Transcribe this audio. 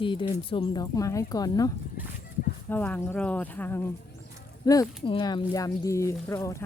ที่เดินชมดอกไม้ก่อนเนาะ ระหว่างรอทาง เลิกงามยามดีรอทาง